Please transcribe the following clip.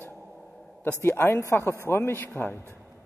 Dass die einfache Frömmigkeit,